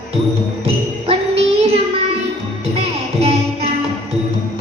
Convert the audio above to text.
วันนี้ทำไมแปลกใจจัง